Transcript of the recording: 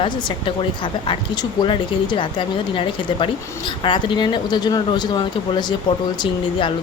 আছে, একটা করেই খাবে। আর কিছু গোলা রেখে দিয়েছি, রাতে আমি ডিনারে খেতে পারি। আর রাতে ডিনারে ওদের জন্য রয়েছে, তোমাদেরকে বলেছি যে পটল চিংড়ি দিয়ে আলু।